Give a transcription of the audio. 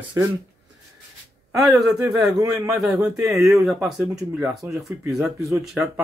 Conhecendo. Ah, José, tem vergonha, mais vergonha tem eu. Já passei muita humilhação, já fui pisado, pisoteado.